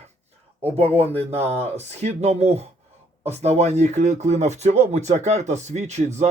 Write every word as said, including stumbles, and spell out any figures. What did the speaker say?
Оборони на східному основанні Клина. В цілому ця карта свідчить за.